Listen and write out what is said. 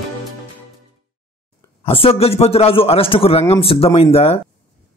అశోక్ గజపతిరాజు అరెస్టుకు రంగం సిద్ధమైందా?